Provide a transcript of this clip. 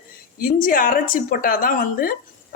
இஞ்சி அரைச்சி போட்டால் தான் வந்து.